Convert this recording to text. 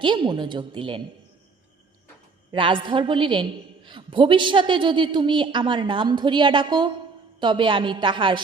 মনোযোগ দিলেন। রাজধর বলিলেন, ভবিষ্যতে যদি তুমি আমার নাম ধরিয়া ডাকো, তবে আমি তাহার